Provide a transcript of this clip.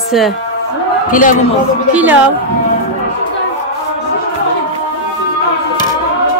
Pilavımız pilav.